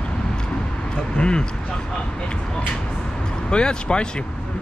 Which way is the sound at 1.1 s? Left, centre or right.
Left.